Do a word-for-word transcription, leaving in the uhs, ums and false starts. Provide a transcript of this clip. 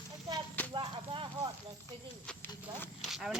อาจารย์สิว่าเอามาฮอดแล้วไปดื้อกินบ่ เอา